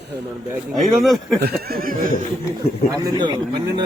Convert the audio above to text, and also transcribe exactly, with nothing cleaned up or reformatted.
ఐదు వందలు. పన్నెండు పన్నెండు.